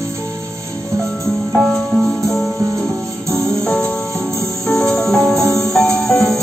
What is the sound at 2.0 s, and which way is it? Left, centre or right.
Music, centre.